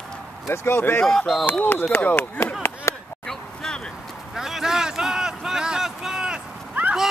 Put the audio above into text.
Let's go, baby. Go, Sean. Woo, let's go. Pass, pass, pass, pass, pass.